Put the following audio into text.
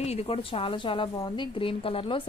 ఇది కూడా చాలా చాలా బాగుంది. గ్రీన్ కలర్లో.